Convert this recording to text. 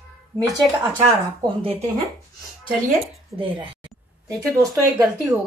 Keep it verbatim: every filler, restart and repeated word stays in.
मिर्चे का अचार आपको हम देते हैं। चलिए दे रहे हैं। देखिए दोस्तों, एक गलती हो।